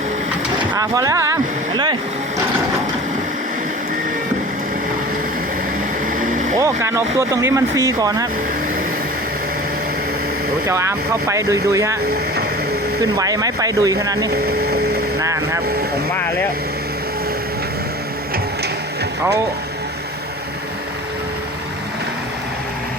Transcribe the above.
พอแล้วอามไปเลย โอ้การออกตัวตรงนี้มันฟรีก่อนครับ ดูเจ้าอามเข้าไปดุยๆฮะ ขึ้นไหวไหมไปดุยขนาดนี้ นานครับ ผมว่าแล้ว เขา